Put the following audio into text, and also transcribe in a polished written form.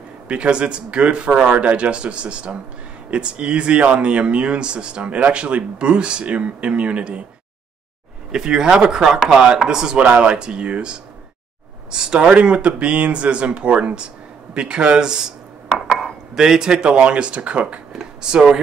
Because it's good for our digestive system. It's easy on the immune system. It actually boosts immunity. If you have a crock pot, this is what I like to use. Starting with the beans is important because they take the longest to cook. So